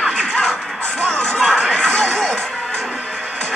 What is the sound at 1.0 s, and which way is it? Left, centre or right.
Music, left.